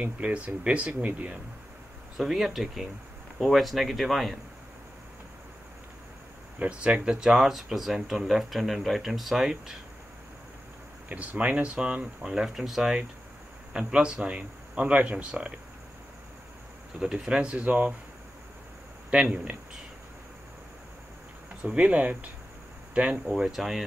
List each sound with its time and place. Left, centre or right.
0.0 s speech: right
2.1 s speech: centre
6.8 s speech: centre
11.1 s speech: right
17.0 s speech: centre
19.2 s speech: right
21.6 s speech: right
23.3 s speech: centre